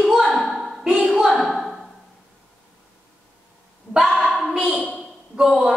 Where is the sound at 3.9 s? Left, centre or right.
Centre.